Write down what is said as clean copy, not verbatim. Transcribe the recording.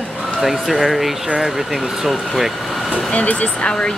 Thanks to AirAsia, everything was so quick. And this is our